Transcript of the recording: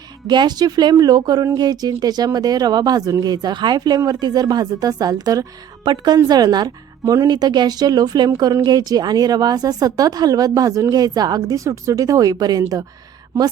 गॅसची flame low करून घ्यायची आणि त्याच्यामध्ये रवा भाजून घ्यायचा. हाय फ्लेमवरती जर भाजत असाल तर पटकन जळणार, म्हणून इथं गॅसचे लो फ्लेम करून घ्यायची आणि रवा असा सतत हलवत भाजून घ्यायचा, अगदी सुटसुटीत होईपर्यंत. मस्त.